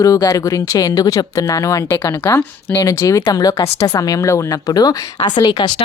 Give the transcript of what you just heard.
గురువు గారి గురించి ఎందుకు చెప్తున్నాను అంటే కనుక, నేను జీవితంలో కష్ట సమయంలో ఉన్నప్పుడు అసలు ఈ కష్టం